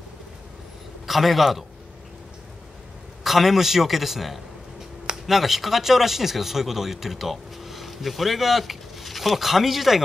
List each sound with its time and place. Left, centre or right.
1.0 s a man's voice: centre
3.3 s a man's voice: centre